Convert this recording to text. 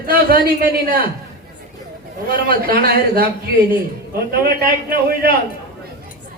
જાવ સાની મેની ના. તમારામાં ચાણા હેર ઝાપટ્યું નહીં. હવે તમે ટાઈટ ના હોઈ જાઓ.